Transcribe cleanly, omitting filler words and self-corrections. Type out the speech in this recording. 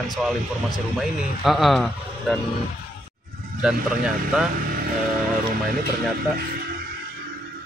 Soal informasi rumah ini. Dan ternyata rumah ini ternyata.